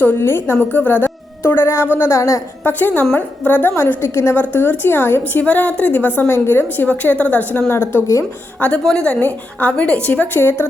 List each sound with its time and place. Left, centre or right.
0.0 s a woman's voice: left
2.6 s a woman's voice: left
8.8 s a woman's voice: centre; by 10.7 s left